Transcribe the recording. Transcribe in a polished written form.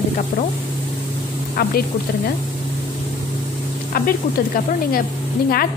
அதுக்கப்புறம் அப்டேட் கொடுத்துருங்க. அப்டேட் கொடுத்ததுக்கப்புறம் நீங்கள் ஆட்